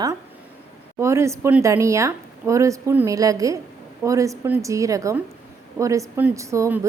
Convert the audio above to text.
ஒரு ஸ்பூன் தனியா, ஒரு ஸ்பூன் மிளகு, ஒரு ஸ்பூன் ஜீரகம், ஒரு ஸ்பூன் சோம்பு.